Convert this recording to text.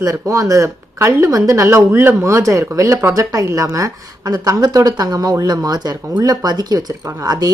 இருக்கும். அந்த கல் வந்து நல்லா உள்ள மர்ஜ் ஆயிருக்கும், வெளில ப்ரொஜெக்டா இல்லாம அந்த தங்கத்தோட தங்கமா உள்ள மர்ஜ் ஆயிருக்கும், உள்ள பதுக்கி வச்சிருப்பாங்க. அதே.